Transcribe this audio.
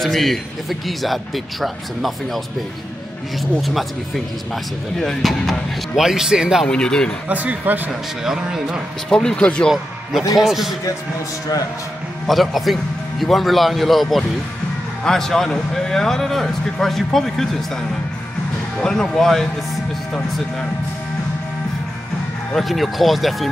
To meet you. If a geezer had big traps and nothing else big, you just automatically think he's massive. Innit? Yeah, you do, mate. Why are you sitting down when you're doing it? That's a good question, actually. I don't really know. It's probably because your I think it's because it gets more stretch. I think you won't rely on your lower body. Actually, I know. Yeah, I don't know. It's a good question. You probably could do it standing up. I don't know why it's just done sitting down. I reckon your core's definitely